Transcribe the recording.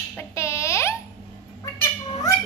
ಪಟ್ಟೆ.